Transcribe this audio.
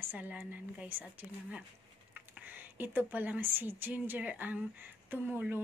Kasalanan, guys. At yun na nga, ito pa lang si Ginger ang tumulong.